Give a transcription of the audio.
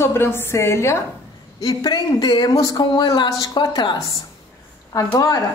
Sobrancelha e prendemos com o elástico atrás. Agora,